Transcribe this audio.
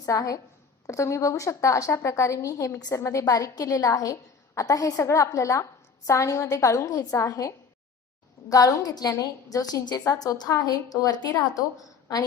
आहे. तर तुम्ही बघू शकता, अशा प्रकारे मी हे मिक्सरमध्ये बारीक केलेलं आहे. आता हे सगळं आपल्याला चाळणीमध्ये गाळून घ्यायचं आहे. गाळून घेतल्याने जो चिंचेचा चोथा आहे तो वरती राहतो आणि.